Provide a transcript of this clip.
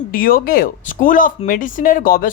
Diego school of মেডিসিনের গবেষক।